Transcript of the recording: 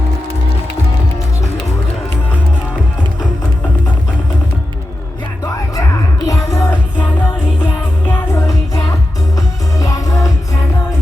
즐겨보자. 야 놀자 놀자 야 놀자 야 놀자.